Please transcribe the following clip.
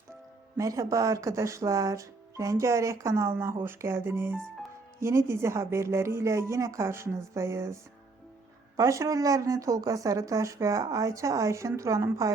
Merhaba arkadaşlar, Rengarenk kanalına hoş geldiniz. Yeni dizi haberleriyle yine karşınızdayız. Başrollerini Tolga Sarıtaş ve Ayça Ayşin Turan'ın.